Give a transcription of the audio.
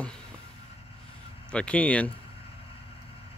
If I can.